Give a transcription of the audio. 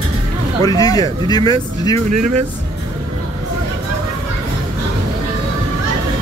What did you get? Did you miss? Did you miss?